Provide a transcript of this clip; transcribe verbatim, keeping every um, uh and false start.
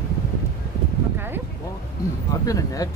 Okay. Well, I've been an